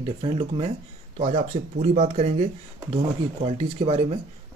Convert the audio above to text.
Different look में है। तो आज आपसे पूरी बात करेंगे दोनों की क्वालिटीज़ के बारे में।